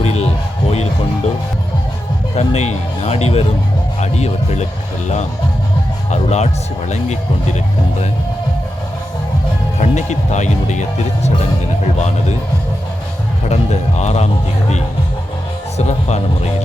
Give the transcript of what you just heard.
ஊரில் கோயில் கொண்டு தன்னை நாடி வரும் அடியவர்களுக்கெல்லாம் அருளாட்சி வழங்கிக் கொண்டிருக்கின்ற கண்ணகி தாயினுடைய திருச்சடங்கு நிகழ்வானது கடந்த 6ஆம் திகதி சிறப்பான முறையில்.